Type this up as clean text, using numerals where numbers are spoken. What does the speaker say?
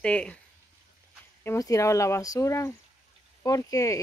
Hemos tirado la basura porque